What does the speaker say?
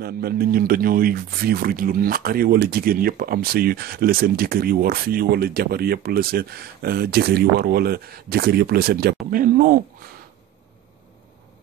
Naan mel ni ñun dañooy vivre lu naqari, wala jigéen yëpp am sëy la seen jëkkër yi war fii, wala jabar yëpp la seen jëkkër yi war, wala jëkkër yëpp la seen jabar. Mais non.